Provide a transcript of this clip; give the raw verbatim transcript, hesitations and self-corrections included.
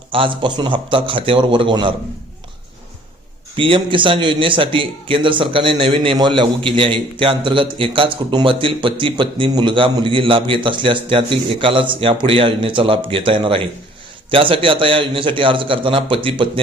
आजपासून हप्ता खात्यावर वर्ग होणार. पी एम किसान योजनेसाठी केंद्र सरकारने नवीन नियमावली लागू केली आहे. त्या अंतर्गत एकाच कुटुंबातील पती, पत्नी, मुलगा, मुलगी लाभ घेत असल्यास त्यातील एकालाच यापुढे या योजनेचा लाभ घेता येणार आहे. त्यासाठी आता या योजनेसाठी अर्ज करताना पती, पत्नी.